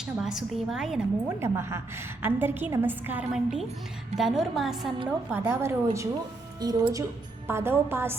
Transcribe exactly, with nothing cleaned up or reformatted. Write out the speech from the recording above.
వాసుదేవాయ నమో నమః. అందరికీ నమస్కారం అండి. ధనుర్మాసంలో పదవ రోజు ఈరోజు పదవ పాసు.